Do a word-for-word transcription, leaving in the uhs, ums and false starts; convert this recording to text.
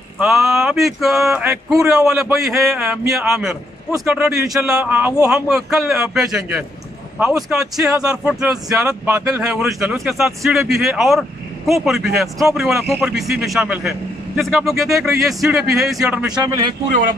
आ, अभी एक कोरिया वाले भाई है मियाँ आमिर, उसका रेडी इंशाल्लाह वो हम कल भेजेंगे। आ, उसका छह हज़ार फुट ज़ियारत बादल है ओरिजिनल, उसके साथ सीढ़े भी है और कोपर भी है, स्ट्रॉबेरी वाला कोपर भी इसी में शामिल है। जैसे कि आप लोग ये देख रहे हैं, ये सीढ़े भी है इसी ऑर्डर में शामिल है कोरिया वाला।